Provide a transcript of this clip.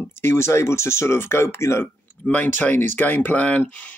He was able to sort of go, you know, maintain his game plan.